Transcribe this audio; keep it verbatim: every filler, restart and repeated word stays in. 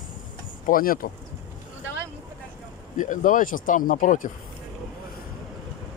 Планету. Ну давай мы подождем. Давай сейчас там, напротив.